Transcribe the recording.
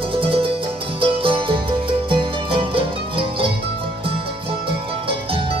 (no speech)